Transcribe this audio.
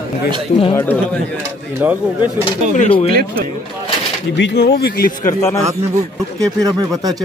तू व्लॉग हो गया शुरू, 2 मिनट हो गए। ये बीच में वो भी क्लिप्स करता ना। आपने वो रुक के फिर हमें पता चला।